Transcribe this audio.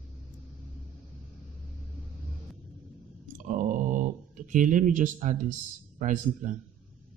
Oh, okay, let me just add this pricing plan.